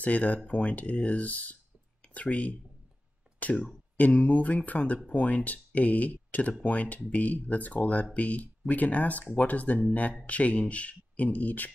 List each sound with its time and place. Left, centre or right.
0.0 s speech: left